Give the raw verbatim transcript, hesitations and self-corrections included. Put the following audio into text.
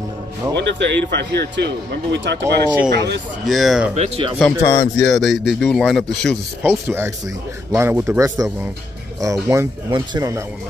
I wonder if they're eighty-five here too. Remember we talked about oh, at Shoe Palace? Yeah. I bet you. I Sometimes, yeah, they, they do line up the shoes. It's supposed to actually line up with the rest of them. Uh, one, one ten on that one.